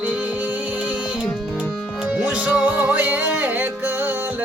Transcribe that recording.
હું સો એકલ.